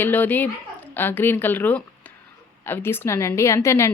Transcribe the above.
ఎల్లోది, green colour అవి తీసుకున్నానండి. అంతేనండి.